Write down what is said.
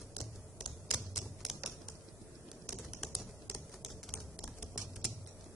(no speech)